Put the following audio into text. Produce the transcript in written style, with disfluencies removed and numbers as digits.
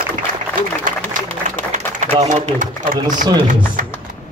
Damat Bey, adınız soyadınız.